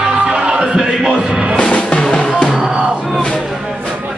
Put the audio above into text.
Canción nos despedimos.